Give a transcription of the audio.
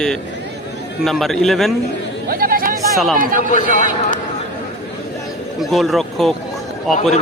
Number 11 সালাম, গোলরক্ষক।